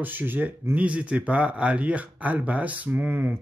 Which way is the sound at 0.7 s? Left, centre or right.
Right.